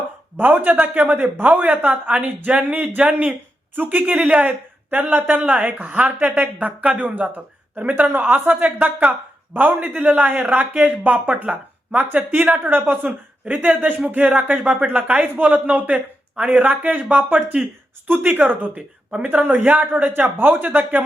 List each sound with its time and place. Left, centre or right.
0.3 s speech: right
11.4 s speech: right
12.0 s speech: right
12.4 s speech: right
20.6 s speech: right